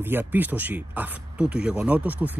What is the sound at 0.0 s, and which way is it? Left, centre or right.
Speech, centre.